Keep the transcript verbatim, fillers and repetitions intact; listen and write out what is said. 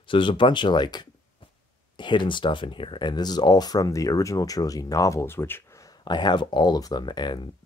So there's a bunch of like hidden stuff in here, and this is all from the original trilogy novels, which I have all of them, and